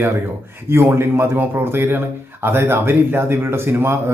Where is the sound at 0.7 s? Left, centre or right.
Right.